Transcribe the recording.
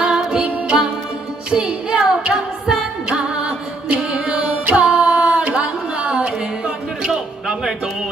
明梦，死了江山啊，娘把人啊会。人的。